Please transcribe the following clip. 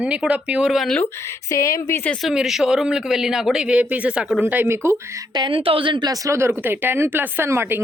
అన్నీ కూడా pure వన్లు. Same pieces మీరు షోరూమ్లకు వెళ్ళినా కూడా ఇవే పీసెస్ అక్కడ ఉంటాయి. మీకు 10,000 ప్లస్లో దొరుకుతాయి. 10 ప్లస్ అనమాట.